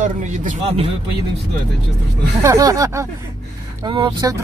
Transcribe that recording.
Сторону їдеш. Ладно, ми поїдемо сюди, це нічого страшного. А ми взагалі.